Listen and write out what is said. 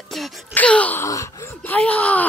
My